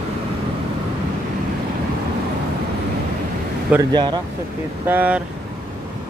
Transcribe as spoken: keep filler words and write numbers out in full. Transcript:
Berjarak sekitar